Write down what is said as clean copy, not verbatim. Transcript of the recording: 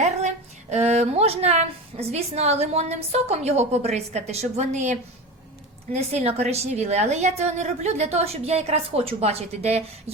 Можна, звісно, лимонним соком його побризкати, щоб вони не сильно коричневіли, але я цього не роблю для того, щоб я якраз хочу бачити, де.